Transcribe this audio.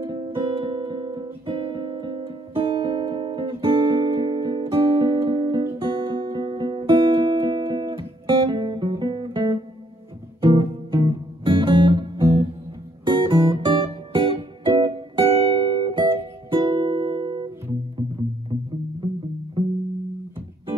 (no speech)